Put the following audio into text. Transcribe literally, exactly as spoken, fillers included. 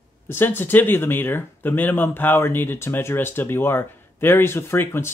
The sensitivity of the meter, the minimum power needed to measure S W R, varies with frequency.